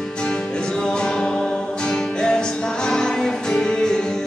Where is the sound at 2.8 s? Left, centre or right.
Centre.